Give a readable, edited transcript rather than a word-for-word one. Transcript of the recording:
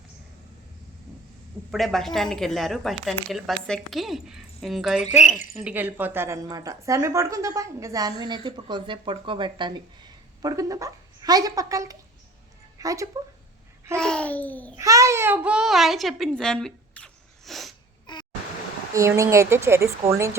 ఇప్పుడే బస్ స్టాండ్కి వెళ్ళారు. బస్ స్టాండ్కి వెళ్ళి బస్ ఎక్కి ఇంకా అయితే ఇంటికి వెళ్ళిపోతారనమాట. శాన్వి పడుకుందాపా. ఇంకా శాన్విని అయితే ఇప్పుడు కొంతసేపు పడుకోబెట్టాలి. పడుకుందాపా. హాయ్ చెప్పు అక్కలకి, హాయ్ చెప్పు, హాయ్ చెప్పు. హాయ్. అబ్బో, హాయ్ చెప్పింది శాన్వి. ఈవినింగ్ అయితే చెర్రీ స్కూల్ నుంచి.